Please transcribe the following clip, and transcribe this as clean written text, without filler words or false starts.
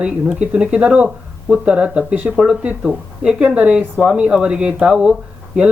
ಇಣುಕಿ ತುಣುಕಿದರೂ ಉತ್ತರ ತಪ್ಪಿಸಿಕೊಳ್ಳುತ್ತಿತ್ತು. ಏಕೆಂದರೆ ಸ್ವಾಮಿ ಅವರಿಗೆ ತಾವು.